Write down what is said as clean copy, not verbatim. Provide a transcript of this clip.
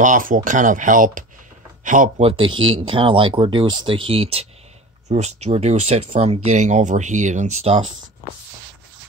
Off will kind of help with the heat and kind of like reduce the heat, reduce it from getting overheated and stuff.